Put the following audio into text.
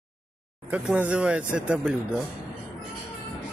Как называется это блюдо?